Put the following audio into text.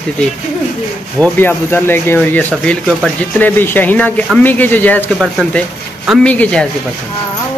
थी वो भी आप उधर ले गए। और ये सफील के ऊपर जितने भी शहीना के अम्मी के जो जहेज़ के बर्तन थे, अम्मी के जहेज़ के बर्तन।